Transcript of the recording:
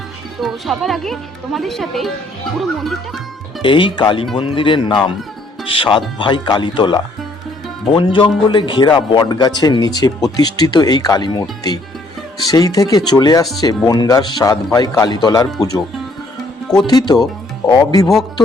তো সবার আগে তোমাদের সাথে পুরো মন্দিরটা। এই কালী মন্দিরের নাম সাত ভাই কালীতলা। বন জঙ্গলে ঘেরা বটগাছের নিচে প্রতিষ্ঠিত এই কালী মূর্তি। সেই থেকে চলে আসছে বনগাঁর সাত ভাই কালীতলার পুজো। কথিত অবিভক্ত।